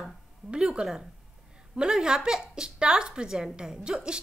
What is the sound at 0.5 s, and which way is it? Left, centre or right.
A woman's voice, centre.